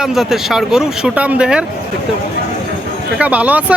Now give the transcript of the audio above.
জাতের ষাড় গরু, সুটাম দেহের। দেখতে কাকা ভালো আছে?